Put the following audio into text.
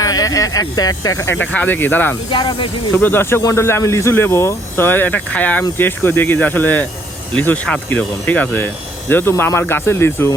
একটা একটা একটা খা দেখি, দাঁড়ান। সুপ্রিয় দর্শক মন্ডলী, আমি লিচু নেবো, তো এটা খায়া আমি টেস্ট করে দেখি যে আসলে লিচুর স্বাদ কীরকম, ঠিক আছে? যেহেতু মামার গাছের লিচু।